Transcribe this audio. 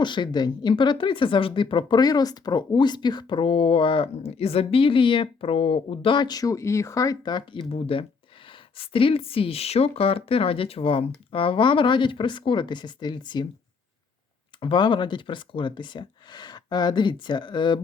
Хороший день. Імператриця завжди про прирост, про успіх, про изобилие, про удачу, і хай так і буде. Стрільці, що карти радять вам? А вам радять прискоритися, стрільці. Вам радять прискоритися. Дивіться,